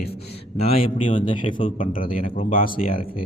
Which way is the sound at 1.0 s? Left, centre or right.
Left.